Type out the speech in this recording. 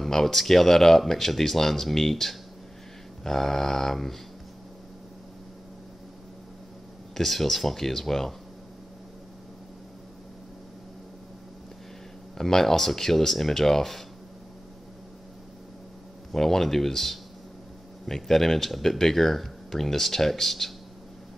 I would scale that up, make sure these lines meet. This feels funky as well. I might also kill this image off. What I want to do is make that image a bit bigger, bring this text.